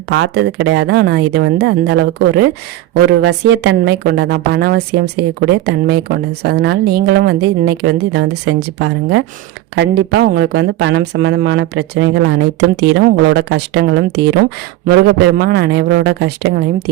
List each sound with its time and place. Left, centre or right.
0.1 s a woman's voice: right